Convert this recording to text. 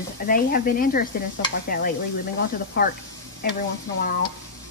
They have been interested in stuff like that lately. We've been going to the park every once in a while.